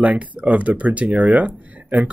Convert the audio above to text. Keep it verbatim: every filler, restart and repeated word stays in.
Length of the printing area and